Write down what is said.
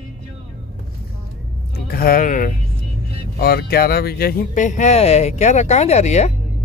घर। और क्यारा भी यहीं पे है। क्यारा कहाँ जा रही है?